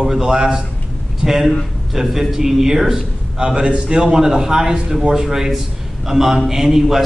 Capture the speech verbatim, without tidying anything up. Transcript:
Over the last ten to fifteen years, uh, but it's still one of the highest divorce rates among any West.